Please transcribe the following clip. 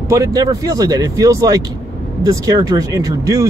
But it never feels like that. It feels like this character is introduced.